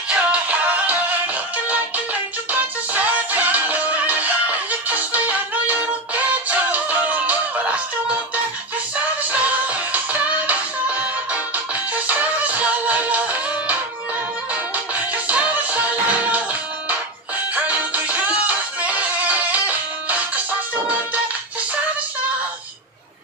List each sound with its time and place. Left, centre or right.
0.1 s music: centre
15.2 s music: centre
17.6 s music: centre